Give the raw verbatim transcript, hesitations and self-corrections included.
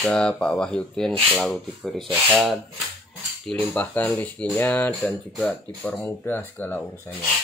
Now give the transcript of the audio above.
Pak Wahyudin selalu diberi sehat, dilimpahkan rezekinya, dan juga dipermudah segala urusannya.